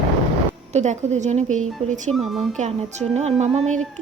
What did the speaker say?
তো দেখো দুজনে বেরিয়ে পড়েছি মামাকে আনার জন্য। আর মামামের একটু